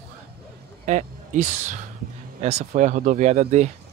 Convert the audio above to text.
É isso. Essa foi a rodoviária de